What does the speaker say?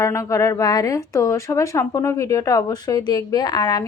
করার বাইরে। তো সবাই সম্পূর্ণ ভিডিওটা অবশ্যই দেখবে। আর আমি